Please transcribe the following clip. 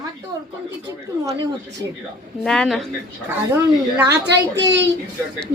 আমার তো ওরকম কিছু একটু মনে হচ্ছে। না না, কারণ না চাইতেই।